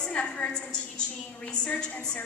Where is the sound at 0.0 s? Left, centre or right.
Centre.